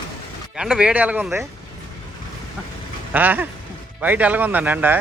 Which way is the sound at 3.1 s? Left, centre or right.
Centre.